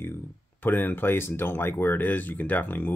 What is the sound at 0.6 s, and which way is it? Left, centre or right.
Speech, left.